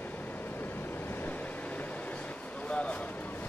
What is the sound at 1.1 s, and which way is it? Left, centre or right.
Waves, left.